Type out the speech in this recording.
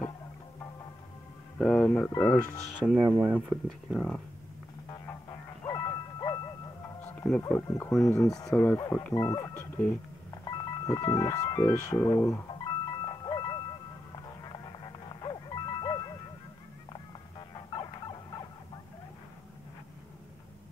No, oh shit, never mind, I'm fucking taking her off. Just give me the fucking coins and that's all I fucking want for today. Nothing special.